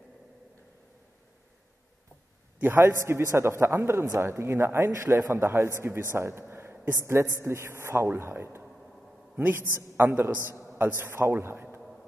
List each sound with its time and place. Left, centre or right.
2.6 s a man's voice: right
6.1 s a sound: right
6.9 s a man's voice: right